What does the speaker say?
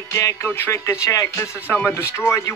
Deck, go trick the check. This is I'ma destroy you.